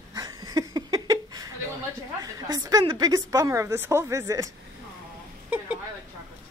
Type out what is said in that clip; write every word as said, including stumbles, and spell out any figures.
They wouldn't let you have the chocolate. This has been the biggest bummer of this whole visit. Oh, I know, I like chocolate.